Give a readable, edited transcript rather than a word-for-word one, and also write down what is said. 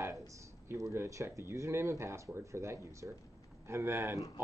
You were going to check the username and password for that user, and then